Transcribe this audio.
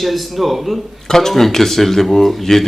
İçerisinde oldu. Kaç gün kesildi bu 7